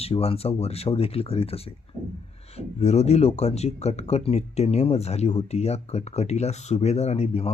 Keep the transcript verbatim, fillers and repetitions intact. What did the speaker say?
शिवांचा वर्षाव देखील करीत असे. विरोधी लोकांची कटकट नित्यनेम झाली होती. या कटकटीला सुभेदार आणि भीमा.